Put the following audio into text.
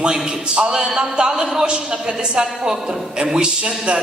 Blankets. Але нам дали гроші на 50 ковдр. And we sent that.